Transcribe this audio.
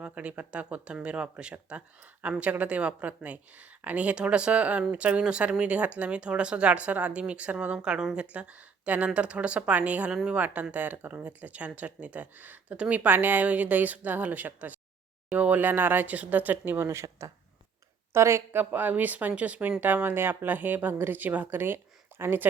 कढीपत्ता, कोथिंबीर वापरू शकता. आमच्याकडं ते वापरत नाही. आणि हे थोडंसं चवीनुसार मीठ घातलं मी, थोडंसं जाडसर आधी मिक्सरमधून काढून घेतलं. त्यानंतर थोडंसं पाणी घालून मी वाटण तयार करून घेतलं, छान चटणी तयार. तर तुम्ही पाण्याऐवजी दहीसुद्धा घालू शकता किंवा ओल्या नारळाचीसुद्धा चटणी बनवू शकता. तर एक 20-25 मिनटामध्ये आपलं हे भगरीची भाकरी आणि.